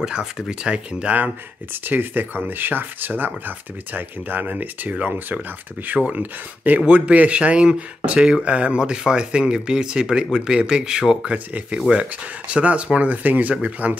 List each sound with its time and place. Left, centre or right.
0.0 s speech: centre